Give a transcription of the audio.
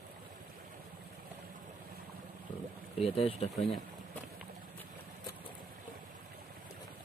Kelihatannya sudah banyak.